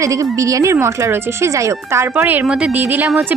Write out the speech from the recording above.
এদিকে বিরিয়ানির মশলা রয়েছে, সে যাই হোক। তারপরে এর মধ্যে দিয়ে দিলাম হচ্ছে।